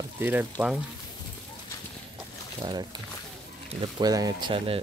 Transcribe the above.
Partir el pan para que le puedan echarle.